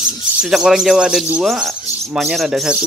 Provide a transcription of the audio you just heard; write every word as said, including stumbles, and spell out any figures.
Cucak orang Jawa ada dua, manyar ada satu.